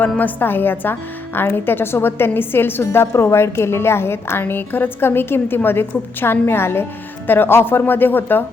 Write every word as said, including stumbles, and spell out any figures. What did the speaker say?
पण मस्त आहे याचा आणि त्याच्यासोबत त्यांनी सेलसुद्धा प्रोव्हाइड केलेले आहेत आणि खरंच कमी किमतीमध्ये खूप छान मिळाले. तर ऑफरमध्ये होतं.